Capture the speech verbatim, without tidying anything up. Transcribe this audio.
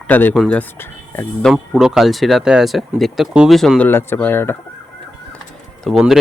দেখুন জাস্ট, একদম পুরো কালশিরাতে আছে, দেখতে খুবই সুন্দর লাগছে পায়রাটা। তো বন্ধুরা।